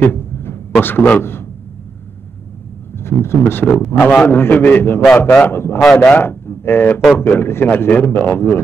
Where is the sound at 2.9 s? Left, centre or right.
Left.